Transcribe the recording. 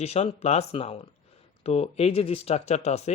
Plus noun. তো এই যে স্ট্রাকচারটা আছে।